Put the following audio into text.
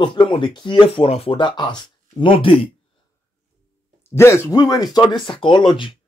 Of Lemon dey care for am for that house, no dey. Yes, we when study psychology.